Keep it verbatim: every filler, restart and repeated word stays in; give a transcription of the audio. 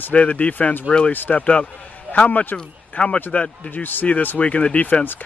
Today the defense really stepped up. How much of how much of that did you see this week in the defense?